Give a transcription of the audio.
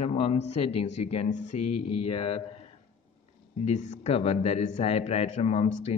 From home settings, you can see here discover, that is swipe right from home screen.